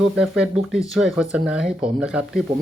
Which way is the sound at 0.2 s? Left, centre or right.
Centre.